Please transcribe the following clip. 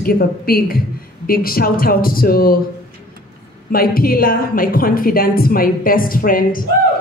Give a big, big shout out to my pillar, my confidant, my best friend.